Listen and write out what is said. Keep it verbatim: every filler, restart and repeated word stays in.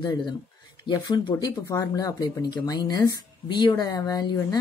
தான் எழுதணும். எஃப்னு போட்டு இப்போ ஃபார்முலா அப்ளை பண்ணிக்க. மைனஸ் பியோட வேல்யூ என்ன?